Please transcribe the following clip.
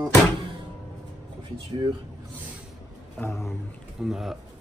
Confiture. On a.